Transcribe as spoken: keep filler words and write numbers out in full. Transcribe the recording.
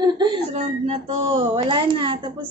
Last round na to. Wala na. Tapos.